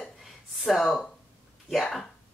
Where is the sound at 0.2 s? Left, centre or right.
Centre.